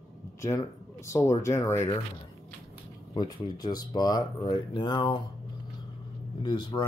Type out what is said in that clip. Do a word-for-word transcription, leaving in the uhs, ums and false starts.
gen solar generator, which we just bought right now. It is running.